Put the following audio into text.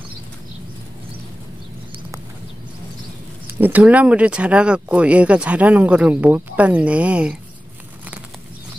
이 돌나물이 자라갖고 얘가 자라는 거를 못 봤네.